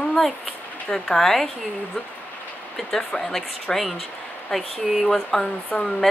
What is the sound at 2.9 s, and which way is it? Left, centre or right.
Speech, centre.